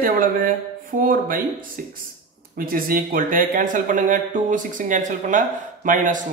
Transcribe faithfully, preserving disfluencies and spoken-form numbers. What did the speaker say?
எவ்வளவு? Four by six, which is equal to, cancel பண்ணுங்க, two சிக்ஸும் cancel பண்ணால் minus.